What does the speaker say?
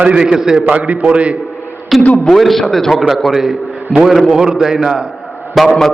দাড়ি রেখেছে, পাগড়ি পরে, কিন্তু বউয়ের সাথে ঝগড়া করে, বউয়ের মোহর দেয় না, বাপ মা।